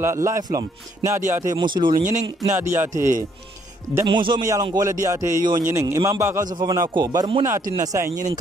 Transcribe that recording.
Life lom. Niŋ a diyaata i ye musu luulu ɲiniŋ, niŋ a diyaata i ye musoo miŋ ye a loŋ ko wo le diyaata i ye, i ye wo ɲiniŋ. Imam Bakawsu Fofana ko, bari muŋ ne ye a tinna saayiŋ ɲininkaa